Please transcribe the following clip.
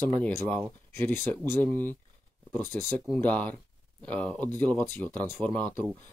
Jsem na něj řval, že když se uzemní prostě sekundár oddělovacího transformátoru,